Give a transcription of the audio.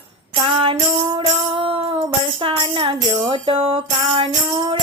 કાનુડો બરસાના ગયો તો કાનુડો.